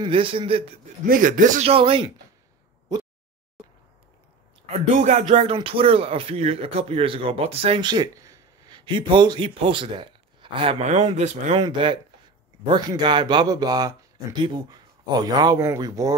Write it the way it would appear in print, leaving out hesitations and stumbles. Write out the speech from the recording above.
This and that. Nigga, this is your lane. What? A dude got dragged on Twitter a couple years ago about the same shit. He posted that. I have my own this, my own that, working guy, blah, blah, blah. And people, oh, y'all won't reward.